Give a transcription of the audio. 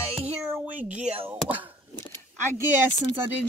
Here we go. I guess since I didn't